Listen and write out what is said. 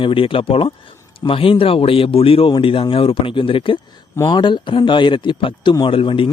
வீடியோக்கில் போகலாம். மஹேந்திராவுடைய பொலிரோ வண்டி தாங்க விற்பனைக்கு வந்திருக்கு. மாடல் 2010 மாடல் வண்டிங்க.